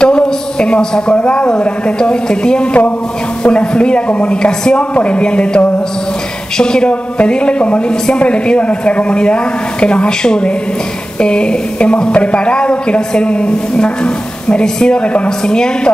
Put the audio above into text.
Todos hemos acordado durante todo este tiempo una fluida comunicación por el bien de todos. Yo quiero pedirle, como siempre le pido a nuestra comunidad, que nos ayude. Hemos preparado, quiero hacer un merecido reconocimiento.